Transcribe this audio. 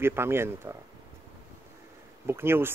Pamięta. Bóg nieustannie.